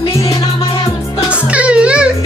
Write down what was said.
Me, then I'ma have him stunned.